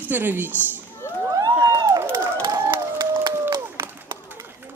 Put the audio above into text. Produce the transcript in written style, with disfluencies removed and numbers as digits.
Викторович.